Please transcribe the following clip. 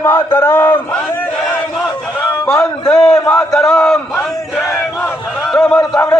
Mataram, Vande Mataram. Trinamool Congress.